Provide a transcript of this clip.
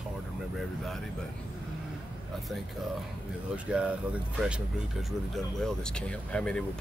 Hard to remember everybody, but I think those guys, I think the freshman group has really done well this camp. How many will